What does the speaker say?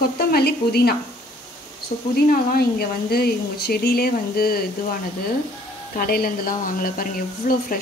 கொத்தமல்லி, புதினா. ஸோ புதினாலாம் இங்கே வந்து இவங்க செடியிலே வந்து இதுவானது, கடையிலேருந்துலாம் வாங்கலை. பாருங்கள் எவ்வளோ.